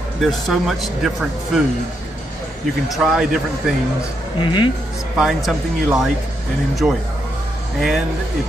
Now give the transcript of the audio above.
There's so much different food. You can try different things, find something you like, and enjoy it. And if